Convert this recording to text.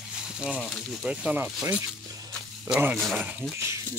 Ah, o Gilberto tá na frente. Ah, galera. Ixi.